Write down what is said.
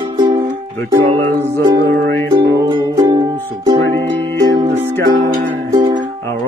The colors of the rainbow, so pretty in the sky, are